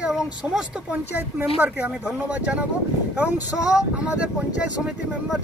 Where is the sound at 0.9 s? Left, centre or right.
Right.